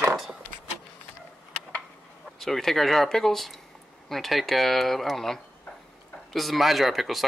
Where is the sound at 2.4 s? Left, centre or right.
Centre.